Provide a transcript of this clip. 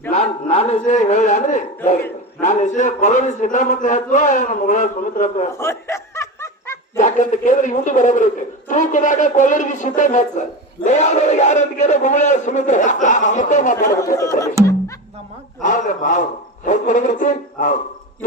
ನಾನು ವಿಷಯ ಹೇಳಿ, ನಾನು ವಿಷಯ ಕೊಳಲಿ ಸಿದ್ದರಾಮಯ್ಯ ಹೆಚ್ಚು, ಮುಗಳ ಸುಮಿತ್ರ ಹೆಚ್ಚು? ಯಾಕಂತ ಕೇಳಿದ್ರೆ ಇವಂದು ಬರೋಬರ ಐತೆ. ತೂಕದಾಗ ಕೊಲ್ಲರಿಗೆ ಸಿದ್ಧ ಹೆಚ್ಚ, ಲಯಾದೊಳಗೆ ಯಾರಂತ ಕೇಳಿದ್ರೆ ಗುಮಳ ಸುಮಿತ್ರ ಹೆಚ್ಚ ಅಂತ ಮಾತಾಡ್ಬೇಕಾಗ್ತದೆ. ಹೌದಪ್ಪ, ಹೌದು. ಹೌದು, ಬರೋಬರ ಐತಿ? ಹೌದು.